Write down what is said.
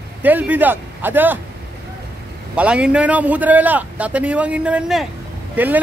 තෙල් බිඳක්. අද බලන් ඉන්න වෙනවා මුහුදට වෙලා. දත නීවන් ඉන්න වෙන්නේ. තෙල්.